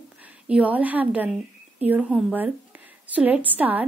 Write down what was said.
You all have done your homework. So let's start.